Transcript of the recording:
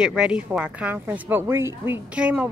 Get ready for our conference, but we came over.